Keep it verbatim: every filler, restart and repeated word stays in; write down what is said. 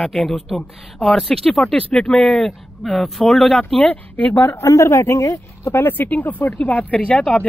आते हैं दोस्तों। और sixty forty split में फोल्ड हो जाती हैं। एक बार अंदर बैठेंगे तो पहले सिटिंग कंफर्ट की बात करी जाए तो आप।